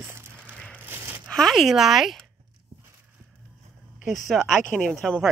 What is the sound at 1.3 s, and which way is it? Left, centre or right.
Speech, centre.